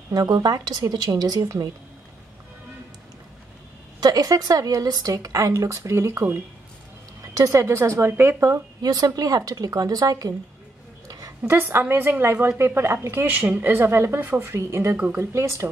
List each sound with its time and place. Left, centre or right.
0.1 s a woman's voice: right
4.0 s a woman's voice: right
8.8 s a woman's voice: right
11.1 s a sound: right
11.4 s a woman's voice: right
15.0 s speech: right
15.3 s a woman's voice: right